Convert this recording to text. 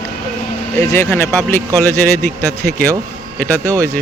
এই যে এখানে পাবলিক কলেজের এই দিকটা থেকেও এটাতেও ওই যে।